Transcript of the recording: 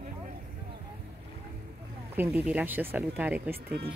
Quindi vi lascio salutare queste